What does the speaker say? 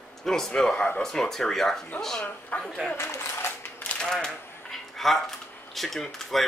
It don't smell hot though. It smell teriyaki-ish. I can tell this. All right. Hot chicken flavor.